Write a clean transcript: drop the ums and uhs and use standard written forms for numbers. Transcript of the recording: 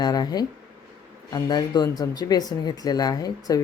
आहे. अंदाजे 2 चमचे बेसन घेतलेला आहे. चवी.